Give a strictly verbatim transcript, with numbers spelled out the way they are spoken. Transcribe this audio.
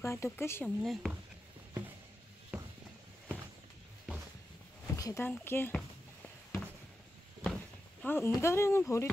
가도 끝이 없는 계단길. 아, 응달에는 버리.